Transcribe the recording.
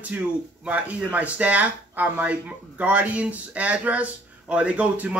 To either my staff on my guardian's address, or they go to